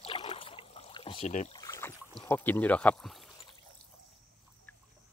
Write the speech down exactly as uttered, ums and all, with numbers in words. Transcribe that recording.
สิได้ พอกินอยู่ดอกครับ